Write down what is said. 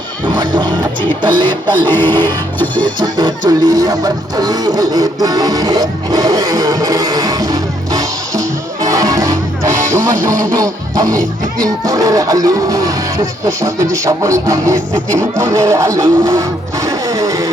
ডুমাডুম নাচি তালে তালে, ছুটে ছুটে চলি আবার চলি হেলে দুলে। ডুমাডুম ডুম আমি সিসিমপুরের হালু, সুস্থ সতেজ সবল আমি সিসিমপুরের হালু।